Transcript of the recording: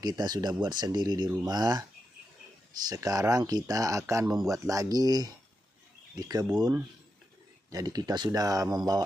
Kita sudah buat sendiri di rumah. Sekarang kita akan membuat lagi di kebun. Jadi kita sudah membawa.